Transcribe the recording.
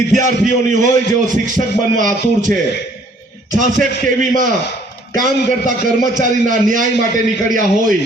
વિદ્યાર્થીઓની હોય જેઓ શિક્ષક બનવા આતુર છે, 66 કેવીમાં કામ કરતા કર્મચારીના ન્યાય માટે નીકળ્યા હોય.